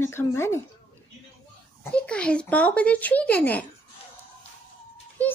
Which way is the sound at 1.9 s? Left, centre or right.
Centre.